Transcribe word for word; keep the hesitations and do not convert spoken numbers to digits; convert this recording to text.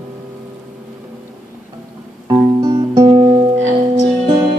After.